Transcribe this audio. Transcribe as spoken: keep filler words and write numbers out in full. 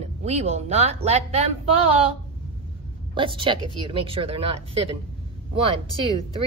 We will not let them fall. Let's check a few to make sure they're not fibbing. One, two, three.